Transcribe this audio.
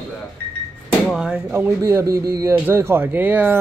Đúng rồi, ông ấy bị rơi khỏi cái.